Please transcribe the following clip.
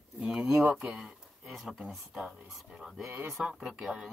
Y digo que es lo que necesitaba, ¿ves? Pero de eso creo que ha venido.